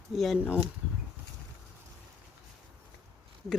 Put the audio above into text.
Yan oh.